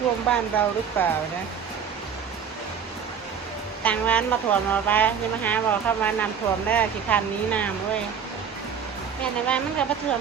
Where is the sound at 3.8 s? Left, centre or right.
Centre.